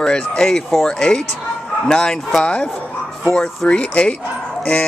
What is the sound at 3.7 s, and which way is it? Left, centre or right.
Speech, left.